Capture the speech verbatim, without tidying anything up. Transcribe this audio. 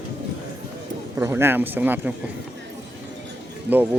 Прогуляємося в напрямку до вулиці.